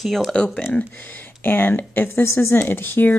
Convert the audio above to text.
Peel open. And if this isn't adhered